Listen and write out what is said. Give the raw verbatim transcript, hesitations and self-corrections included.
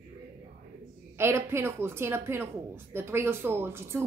Eight of Pentacles, Ten of Pentacles, the Three of Swords, your two.